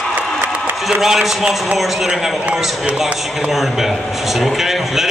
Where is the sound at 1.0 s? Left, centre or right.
Centre.